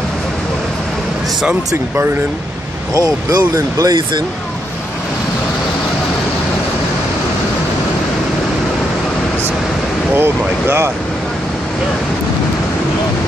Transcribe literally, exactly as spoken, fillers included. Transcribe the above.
Something burning, whole building blazing. Oh my God.